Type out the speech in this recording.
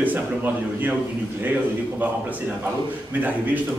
Simplement de l'éolien ou du nucléaire, de dire qu'on va remplacer l'un par l'autre, mais d'arriver justement.